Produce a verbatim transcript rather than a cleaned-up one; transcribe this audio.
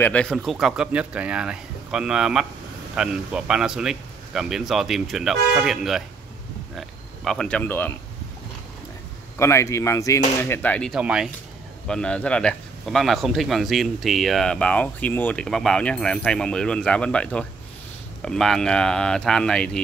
Biệt đây, phân khúc cao cấp nhất cả nhà này, con mắt thần của Panasonic, cảm biến dò tìm chuyển động, phát hiện người. Đấy, báo phần trăm độ ẩm. Đấy. Con này thì màng zin hiện tại đi theo máy, còn rất là đẹp. Có bác nào không thích màng zin thì báo khi mua thì các bác báo nhé, là em thay màng mới luôn, giá vẫn vậy thôi. Còn màng than này thì.